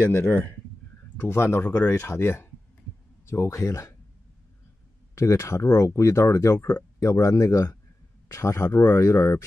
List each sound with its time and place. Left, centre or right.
0.1 s speech: left
3.3 s speech: left
5.1 s speech: left
6.7 s speech: left